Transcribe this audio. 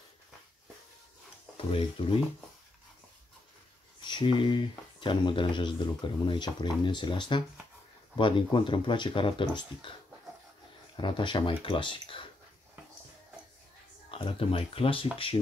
Proiectului și chiar nu mă deranjează deloc că rămân aici proeminențele astea. Ba, din contră, îmi place că arată rustic. Arată așa mai clasic. Arată mai clasic și